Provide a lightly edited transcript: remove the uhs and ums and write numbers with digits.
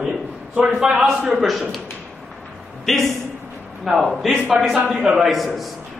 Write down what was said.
So if I ask you a question, this patisandhi arises.